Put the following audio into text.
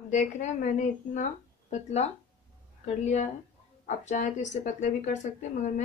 देख रहे हैं मैंने इतना पतला कर लिया है। आप चाहें तो इससे पतले भी कर सकते हैं, मगर मैं।